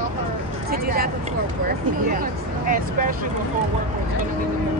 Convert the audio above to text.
To do that before work, maybe. Yeah, especially before work, it's going to be the